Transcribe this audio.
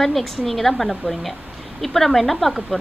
Next நீங்கள் தான் பண்ண போகிறீங்க. இப்போ நம்ம என்ன பார்க்க போகிறோம்?